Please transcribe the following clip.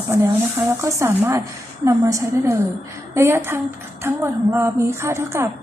มาแล้วนะคะ แล้วก็สามารถนำมาใช้ได้เลย ระยะทางทั้งหมดของเรามีค่าเท่ากับ